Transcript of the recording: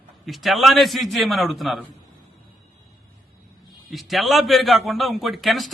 ఈ స్టెల్లానే సీజ్ చేయమని అడుగుతున్నారు. ఈ స్టెల్లా పేరు కాకుండా ఇంకోటి.